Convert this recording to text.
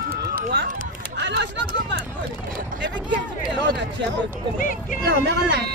What? I know she don't go back good. Every game she play, no, that she have to come. No, me gonna lie.